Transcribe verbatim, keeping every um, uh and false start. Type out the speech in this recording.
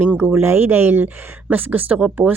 Gulay dahil mas gusto ko po.